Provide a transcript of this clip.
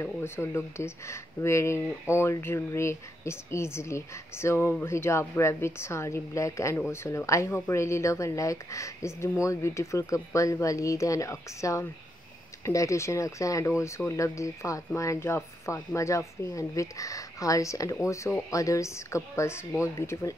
Also look this wearing all jewelry is easily. So hijab wrap with sari black and also love. I hope really love and like is the most beautiful couple Waleed and Aqsa, dietitian Aqsa, and also love the Fatma and Fatma Jafri and with Haris and also others couples most beautiful.